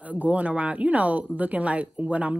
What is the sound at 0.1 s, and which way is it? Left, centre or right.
Speech, right.